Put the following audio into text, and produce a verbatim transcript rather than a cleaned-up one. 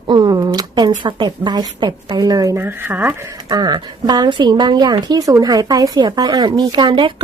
อืมเป็น step by step ไปเลยนะคะอ่าบางสิ่งบางอย่างที่สูญหายไปเสียไปอาจมีการได้